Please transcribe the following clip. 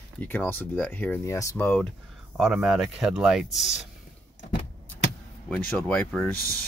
You can also do that here in the S mode. Automatic headlights, windshield wipers.